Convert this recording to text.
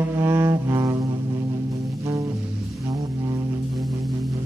(no speech)